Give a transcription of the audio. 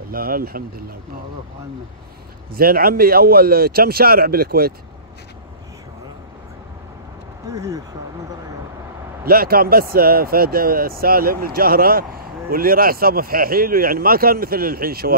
لا الحمد لله. معروف عنه. زين عمي، أول كم شارع بالكويت؟ الشارع هي الشارع ما تغير. لا كان بس فهد السالم الجهره واللي رايح صوب فحيحيل، يعني ما كان مثل الحين شوارع.